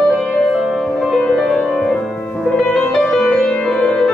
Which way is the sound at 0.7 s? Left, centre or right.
Centre.